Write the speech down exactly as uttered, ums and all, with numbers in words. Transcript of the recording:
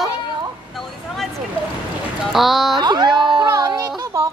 나 오늘 상하이 치킨 먹었잖아. 아, 귀여워. 그럼 언니 또 먹어.